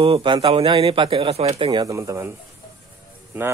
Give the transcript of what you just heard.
Bantalnya ini pakai resleting ya teman-teman. Nah,